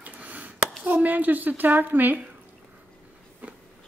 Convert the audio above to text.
Old man just attacked me.